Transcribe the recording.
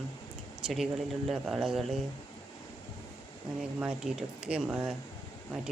ചെടികളിലുള്ള കളകൾ അങ്ങനെ മാറ്റിയിട്ടൊക്കെ മാറ്റി.